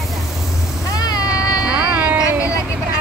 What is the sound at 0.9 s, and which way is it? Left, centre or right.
Cat, left.